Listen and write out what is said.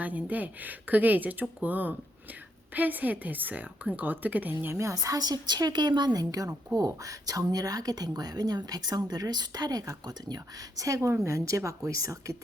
기관인데 그게 이제 조금 폐쇄됐어요. 그러니까 어떻게 됐냐면 47개만 남겨놓고 정리를 하게 된 거예요. 왜냐하면 백성들을 수탈해 갔거든요. 세금을 면제받고 있었기